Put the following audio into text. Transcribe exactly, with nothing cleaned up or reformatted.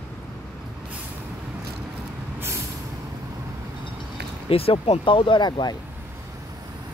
Esse é o Pontal do Araguaia.